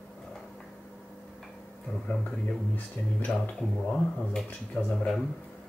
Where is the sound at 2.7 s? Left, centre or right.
Left.